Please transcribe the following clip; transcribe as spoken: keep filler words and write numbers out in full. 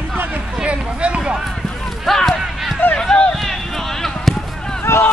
Via Luca, via Luca!